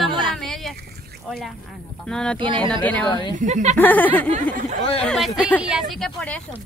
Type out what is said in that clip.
Amor a medias. Hola. Ah, no, no tiene ojos. Pues sí, y así que por eso.